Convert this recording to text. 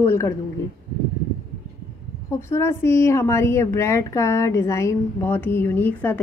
Role कर दूँगी। खूबसूरत सी हमारी ये ब्रेड का डिज़ाइन बहुत ही यूनिक सा।